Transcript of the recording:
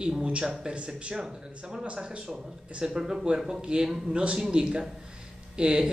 Y mucha percepción. Cuando realizamos el masaje Somos, es el propio cuerpo quien nos indica.